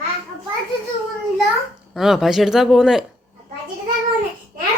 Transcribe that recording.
ആ, അപ്പാച്ചി എടുത്താ പോകുന്നേ.